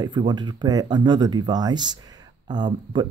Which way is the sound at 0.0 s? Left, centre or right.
Centre.